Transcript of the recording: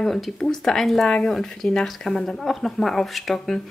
Und die Booster-Einlage und für die Nacht kann man dann auch nochmal aufstocken.